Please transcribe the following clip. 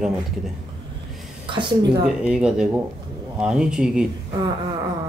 하면 어떻게 돼? 같습니다. 이게 A가 되고, 아니지, 이게. 아.